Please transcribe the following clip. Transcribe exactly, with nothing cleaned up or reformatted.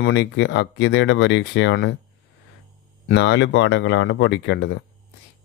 മണിക്ക് അക്കീദയുടെ പരീക്ഷയാണ്. നാല് പാഠങ്ങളാണ് പഠിക്കേണ്ടത്.